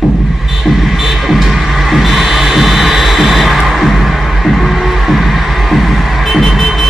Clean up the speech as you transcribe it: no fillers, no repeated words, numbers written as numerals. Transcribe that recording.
(no speech)